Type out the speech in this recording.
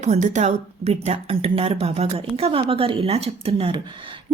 పొందుతావు బిడ్డ అంటున్నారు బాబాగారు. ఇంకా బాబాగారు ఇలా చెప్తున్నారు.